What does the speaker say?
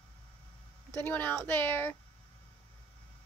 Is anyone out there?